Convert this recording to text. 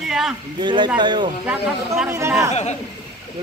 Enjoy life tayo. Shout out sa.